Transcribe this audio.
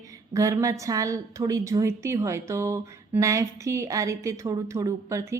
ઘરમાં છાલ થોડી જોઈતી હોય તો નાઈફથી આ રીતે થોડું થોડું ઉપરથી.